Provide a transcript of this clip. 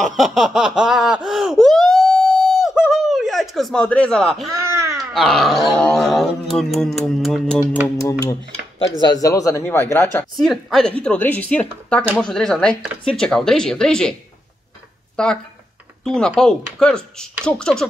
Jajčko sva odrezala. Tako zelo zanimiva igrača. Sir, ajde, hitro odreži sir. Takle moraš odrezati, ne? Sirčeka, odreži, odreži. Tak, tu na pol, kar čok, čok, čok.